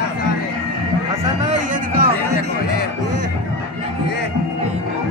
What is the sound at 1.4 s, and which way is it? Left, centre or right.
Music, right.